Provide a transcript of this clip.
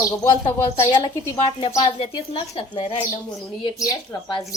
मग बोलता बोलता याला किती बाटल्या पाजल्या तेच लक्षात नाही राहिलं, म्हणून एक एक्स्ट्रा पाजली.